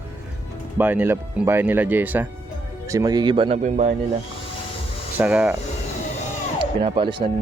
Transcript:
Bahay nila Jessa. Kasi magigiba na po yung bahay nila. Saka pinapaalis na din.